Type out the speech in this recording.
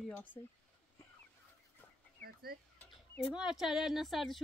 یاسه. ایگو هر چاره نسرد.